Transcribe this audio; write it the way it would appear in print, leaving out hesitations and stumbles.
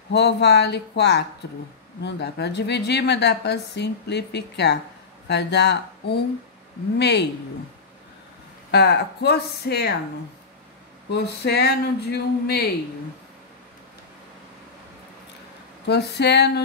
Rho vale 4. Não dá para dividir, mas dá para simplificar. Vai dar 1 meio. Cosseno. Cosseno de 1 meio. Cosseno.